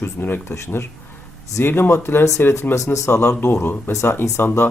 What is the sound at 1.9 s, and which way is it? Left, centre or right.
Speech, left.